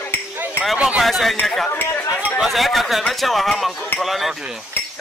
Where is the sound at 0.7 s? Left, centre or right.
Centre.